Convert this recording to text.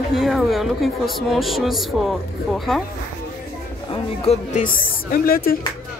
Here we are looking for small shoes for her, and we got this. Emblete.